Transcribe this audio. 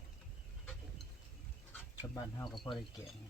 กับบ้านเฮาก็พอได้แกง